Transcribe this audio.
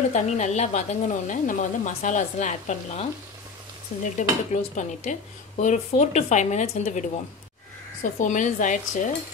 தண்ணி நல்லா வதங்கினோன்னே நம்ம வந்து மசாலாஸ்லாம் ஆட் பண்ணலாம். ஸோ லிட்டு போட்டு க்ளோஸ் பண்ணிவிட்டு ஒரு 4 to 5 minutes வந்து விடுவோம். ஸோ 4 மினிட்ஸ் ஆயிடுச்சு.